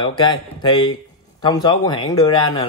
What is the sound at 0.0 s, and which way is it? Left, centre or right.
Speech, centre.